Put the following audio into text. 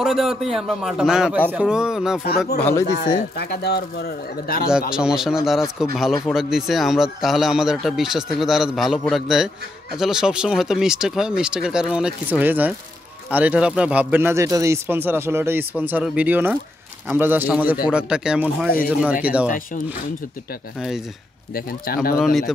পরে দেওয়াতেই আমরা মালটা না, তারপরেও না প্রোডাক্ট ভালোই দিছে। টাকা দেওয়ার পর যাক সমস্যা না, দারাজ খুব ভালো প্রোডাক্ট দিছে। আমরা তাহলে আমাদের একটা বিশ্বাস থাকলে দারাজ ভালো প্রোডাক্ট দেয়। আসলে সবসময় হয়তো মিস্টেক হয়, মিস্টেকের কারণে অনেক কিছু হয়ে যায়। আর এটার আপনারা ভাববেন না যে এটা যে স্পন্সর, আসলে ওটা স্পন্সর ভিডিও না, আমরা জাস্ট আমাদের প্রোডাক্টটা কেমন হয় এই জন্য আর কি দেওয়া। 469 টাকা। এই যে দেখেন, আপনারাও নিতে।